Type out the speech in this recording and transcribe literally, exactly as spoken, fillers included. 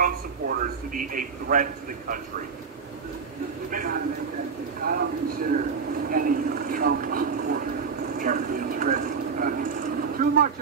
Supporters to be a threat to the country? Trying to make that case. I don't consider any Trump supporter to be a threat to the country. Too much.